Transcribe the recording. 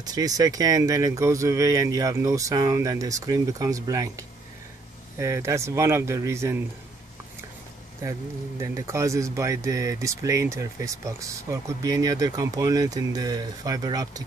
3 seconds, then it goes away and you have no sound and the screen becomes blank. That's one of the reasons that then the causes by the display interface box, or could be any other component in the fiber optic.